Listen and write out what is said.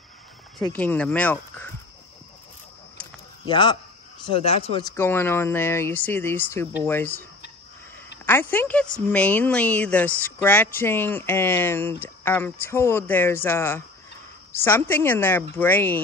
Taking the milk. Yep. So that's what's going on there. You see these two boys. I think it's mainly the scratching, and I'm told there's something in their brain.